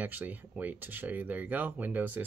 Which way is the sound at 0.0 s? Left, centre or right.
Right.